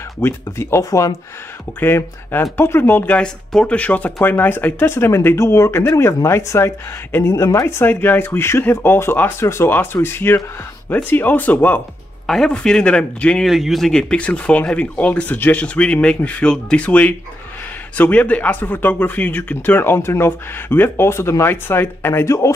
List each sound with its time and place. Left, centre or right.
0.2 s speech: left
0.8 s speech: left
2.5 s speech: left
3.1 s speech: centre; by 10.4 s left
10.9 s speech: left
12.3 s speech: centre
13.4 s speech: centre; by 15.3 s left
15.3 s speech: left
15.6 s speech: centre; by 22.2 s left
22.2 s speech: left